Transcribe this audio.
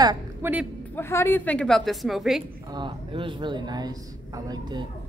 How do you think about this movie? It was really nice. I liked it.